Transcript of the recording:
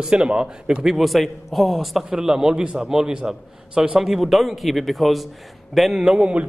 Cinema because people will say, oh, astaghfirullah, Maulvi Sahab, Maulvi Sahab. So some people don't keep it because then no one will.